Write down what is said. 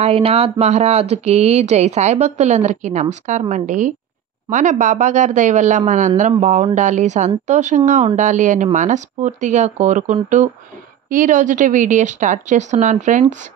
సాయినాథ్ మహారాజుకి జై. సాయి భక్తులందరికీ నమస్కారం అండి. మన బాబాగారి దయ వల్ల మనందరం బాగుండాలి, సంతోషంగా ఉండాలి అని మనస్ఫూర్తిగా కోరుకుంటూ ఈ రోజుటి వీడియో స్టార్ట్ చేస్తున్నాను ఫ్రెండ్స్.